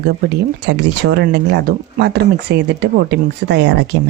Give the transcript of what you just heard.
പൊടിയും ചകിരിച്ചോറുണ്ടെങ്കിൽ അതും മാത്രം മിക്സ് ചെയ്തിട്ട് പോട്ടി മിക്സ് തയ്യാറാക്കിയാൽ മതി.